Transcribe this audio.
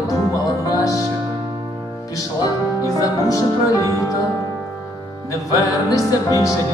Думала, нащо пішла і забувши про літо, не вернешся більше.